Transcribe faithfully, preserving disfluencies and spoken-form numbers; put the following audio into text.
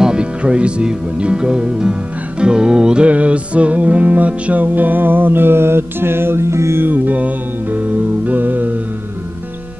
I'll be crazy when you go. Though there's so much I wanna tell you, all the words.